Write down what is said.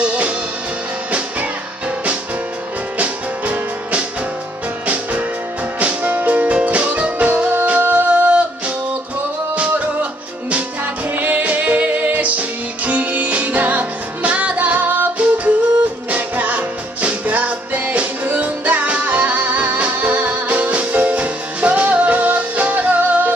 子供の頃見た景色がまだ僕の中光っているんだ。もうそろ。